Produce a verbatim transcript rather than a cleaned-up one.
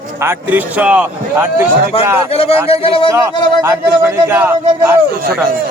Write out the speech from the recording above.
আটত্রিশশো আটত্রিশশো টাকা, আটত্রিশশো আটত্রিশশো টাকা, আটত্রিশশো টাকা।